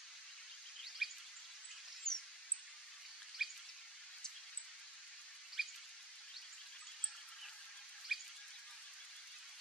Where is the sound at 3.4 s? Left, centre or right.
Centre.